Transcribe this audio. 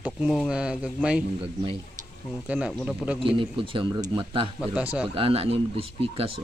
Tukmo nga gagmay. Mong gagmay. Oh, kana mura pud Kini pud siya murag mata, pero Mata pag ana nimo dispikas.